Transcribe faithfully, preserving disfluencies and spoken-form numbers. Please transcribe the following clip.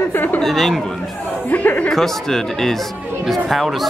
In England, custard is, is powdered.